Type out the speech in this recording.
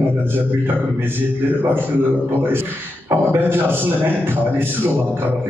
Benzer bir takım meziyetleri var. Dolayısıyla ama bence aslında en talihsiz olan tarafı.